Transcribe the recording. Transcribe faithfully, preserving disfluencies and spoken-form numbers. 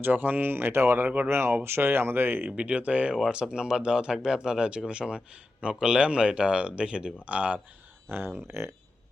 যখন এটা অর্ডার করবেন, অবশ্যই আমাদের ভিডিওতে হোয়াটসঅ্যাপ নাম্বার দেওয়া থাকবে, আপনারা যে কোনো সময় নক করলে আমরা এটা দেখিয়ে দেবো। আর।